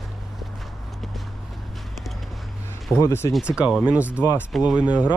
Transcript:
Погода сьогодні цікава, мінус 2,5.